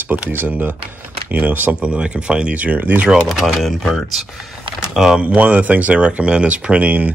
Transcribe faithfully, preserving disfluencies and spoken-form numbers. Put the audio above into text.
Split these into, you know, something that I can find easier. These are all the hot end parts. Um, one of the things they recommend is printing.